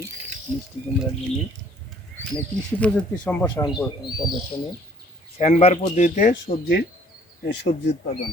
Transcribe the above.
মিষ্টি কুমড়ার জমি, মানে কৃষি প্রযুক্তি সম্প্রসারণ প্রদর্শনী, স্যান্ডবার পদ্ধতিতে সবজি উৎপাদন।